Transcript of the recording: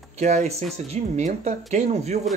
Que é a essência de menta. Quem não viu, vou